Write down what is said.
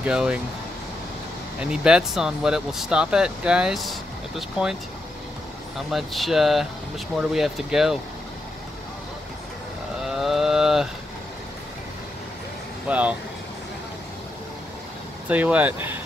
Going. Any bets on what it will stop at, guys, at this point? How much more do we have to go? Well, tell you what.